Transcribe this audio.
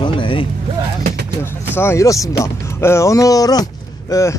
좋네. 상황 이렇습니다. 오늘은.